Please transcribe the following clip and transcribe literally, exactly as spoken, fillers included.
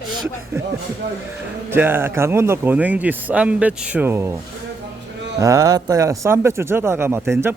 자, 강원도 고령지 쌈배추. 아따, 야, 쌈배추 저다가 막 된장.